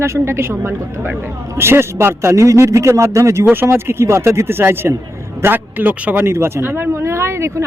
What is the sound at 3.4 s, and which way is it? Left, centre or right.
Speech, right.